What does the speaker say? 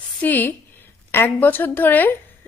C এক বছর ধরে।